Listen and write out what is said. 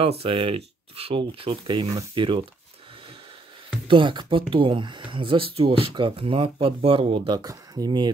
Я шел четко именно вперед. Так, потом застежка на подбородок имеет.